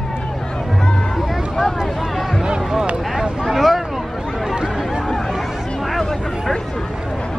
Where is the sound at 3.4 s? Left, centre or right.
Centre.